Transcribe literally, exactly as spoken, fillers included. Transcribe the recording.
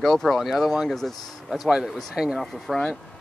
GoPro on the other one because it's that's why it was hanging off the front.